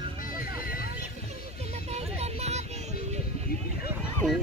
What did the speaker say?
Tengo que matar a esta nave.